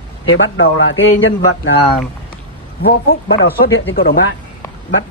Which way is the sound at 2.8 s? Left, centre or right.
Left.